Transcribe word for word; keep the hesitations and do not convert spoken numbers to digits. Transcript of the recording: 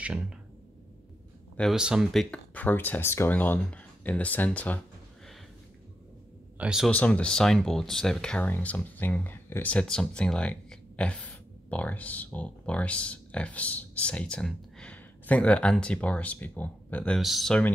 There was some big protest going on in the centre. I saw some of the signboards, they were carrying something, it said something like F Boris or Boris F's Satan. I think they're anti-Boris people, but there was so many.